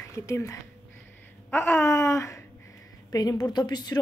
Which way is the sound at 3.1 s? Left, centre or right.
Left.